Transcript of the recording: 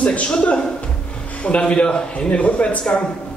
6 Schritte und dann wieder in den Rückwärtsgang.